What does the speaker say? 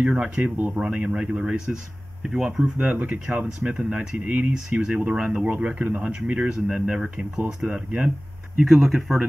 You're not capable of running in regular races. If you want proof of that, look at Calvin Smith in the 1980s. He was able to run the world record in the 100 meters and then never came close to that again. You could look at Ferdinand.